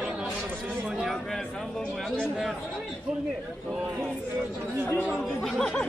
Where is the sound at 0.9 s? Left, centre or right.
Centre.